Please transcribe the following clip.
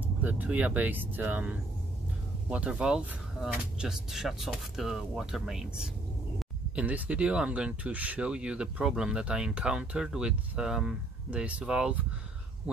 The Tuya-based water valve just shuts off the water mains. In this video I'm going to show you the problem that I encountered with this valve.